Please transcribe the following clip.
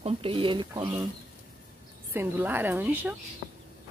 Comprei ele como sendo laranja.